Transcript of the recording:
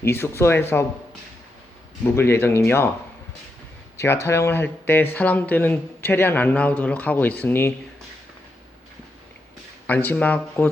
이 숙소에서 묵을 예정이며 제가 촬영을 할 때 사람들은 최대한 안 나오도록 하고 있으니 안심하고.